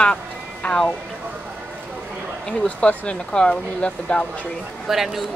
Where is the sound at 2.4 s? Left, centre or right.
Left.